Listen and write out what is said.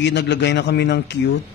Naglagay na kami ng cute.